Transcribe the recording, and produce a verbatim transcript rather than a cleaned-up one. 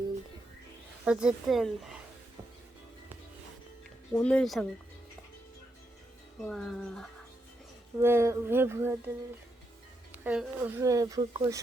어쨌든 오늘 산 겁니다. 와, 왜, 왜 보여드릴, 왜 볼.